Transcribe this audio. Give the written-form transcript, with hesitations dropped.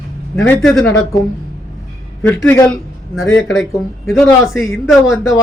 நினைத்தது நடக்கும், வெற்றிகள் நிறைய கிடைக்கும். மிதுனராசி இந்த